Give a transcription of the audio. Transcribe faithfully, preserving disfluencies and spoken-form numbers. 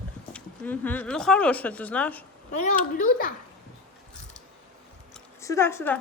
Угу. Ну, хороше, ти знаєш. Мое блюдо. Сюда, сюда.